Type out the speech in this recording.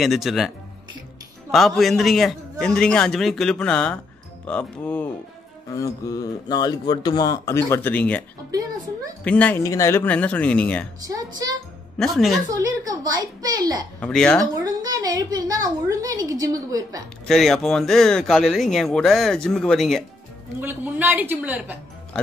எந்திரிச்சிடுறேன். பாப்பு எந்திரிங்க எந்திரிங்க, 5 மணிக்கு எழுப்புனா பாப்பு எனக்கு நாளைக்கு வரட்டுமா அப்படின்னு படுத்துறீங்க. அப்படியா நான் சொன்னேன்? பின்ன இன்னைக்கு நான் எழுப்புனா என்ன சொன்னீங்க நீங்க? ச்சே, ச்சே. என்ன சொன்னீங்க? அப்படிலாம் சொல்லிருக்க வாய்ப்பே இல்ல. அப்படியா? நீங்க ஒழுங்கா என்ன எழுப்பியிருந்தா நான் ஒழுங்கா இன்னைக்கு ஜிம்முக்கு போயிருப்பேன். சரி, அப்போ வந்து காலையில நீங்க என் கூட ஜிம்முக்கு வரீங்க. உங்களுக்கு முன்னாடி ஜிம்ல இருப்பேன்.